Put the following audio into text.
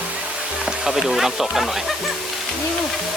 เข้าไปดูน้ำตกกันหน่อย